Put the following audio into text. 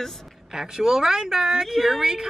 Actual Rhinebeck, here we